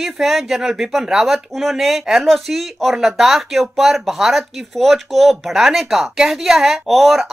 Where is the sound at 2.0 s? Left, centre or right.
Centre.